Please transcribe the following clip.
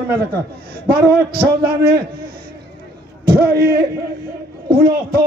Барои кушодани тӯйи Улуғ.